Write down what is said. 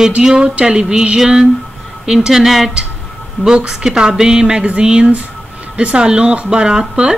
Radio, television, internet, books, किताबें, magazines, रिसालों, अखबारात पर।